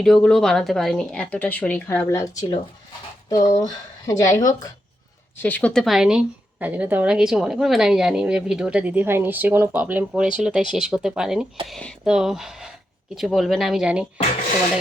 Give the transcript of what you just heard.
ভিডিওগুলোও বানাতে পারিনি, এতটা শরীর খারাপ লাগছিল। তো যাই হোক, শেষ করতে পারিনি, তার জন্য তোমরা কিছু মনে করবে না। আমি জানি যে ভিডিওটা দিদিভাই নিশ্চয়ই কোনো প্রবলেম পড়েছিল, তাই শেষ করতে পারেনি। তো কিছু বলবে না, আমি জানি তোমাদের।